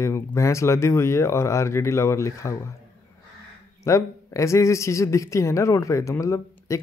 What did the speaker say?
भैंस लदी हुई है और आरजेडी लवर लिखा हुआ है। मतलब ऐसी ऐसी चीज़ें दिखती है ना रोड पे, तो मतलब एक।